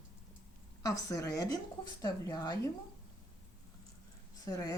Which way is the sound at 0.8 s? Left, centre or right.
Centre.